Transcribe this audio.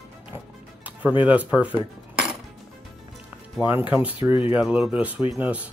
For me, that's perfect. Lime comes through, you got a little bit of sweetness.